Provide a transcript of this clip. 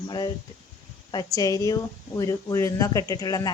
നമ്മൾ പച്ചരിയും ഉഴുന്നൊക്കെ ഇട്ടിട്ടുള്ള.